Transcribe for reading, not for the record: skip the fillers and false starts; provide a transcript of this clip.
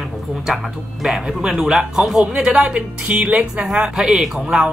ผมคงจัดมาทุกแบบให้เพื่อนๆดูแล้วของผมเนี่ยจะได้เป็น T-Rex นะฮะพระเอกของเรา